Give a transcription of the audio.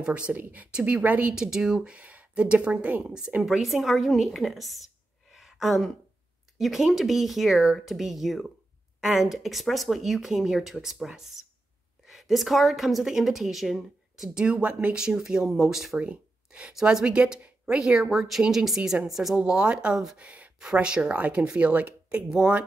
Diversity, to be ready to do the different things, embracing our uniqueness. You came to be here to be you and express what you came here to express. This card comes with the invitation to do what makes you feel most free. So as we get right here, we're changing seasons. There's a lot of pressure I can feel like they want.